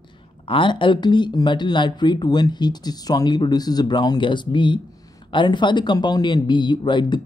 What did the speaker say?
An alkali metal nitrate when heated strongly produces a brown gas B. Identify the compound A and B. Write the